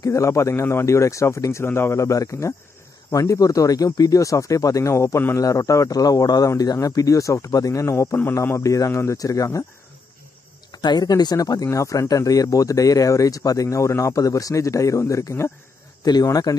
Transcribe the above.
இதெல்லாம் பார்த்தீங்கன்னா அந்த வண்டியோட எக்ஸ்ட்ரா ஃபிட்டிங்ஸில் வந்து அவைலபிளாக இருக்குங்க. வண்டி பொறுத்த வரைக்கும் பிடிஓ சாஃப்ட்டே பார்த்தீங்கன்னா ஓப்பன் பண்ணல, ரொட்டாவேட்டர்லாம் ஓடாத வண்டி தாங்க. பிடிஓ சாஃப்ட் பார்த்தீங்கன்னா இன்னும் ஓப்பன் பண்ணாமல் அப்படியே தாங்க வந்து வச்சிருக்காங்க. டயர் கண்டிஷனை பார்த்தீங்கன்னா front and rear both tyre average பார்த்தீங்கன்னா ஒரு 40% டயர் வந்து இருக்குங்க. தெளிவான.